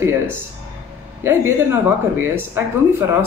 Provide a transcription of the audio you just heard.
Wees. Jy beter nou wakker wees, ek wil nie verras.